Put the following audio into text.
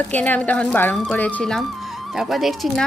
কেনে আমি তখন বারণ করেছিলাম, তারপর দেখছি না।